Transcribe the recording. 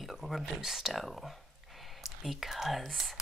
Robusto because